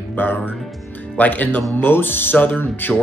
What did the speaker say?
Burn. Like in the most southern Georgia.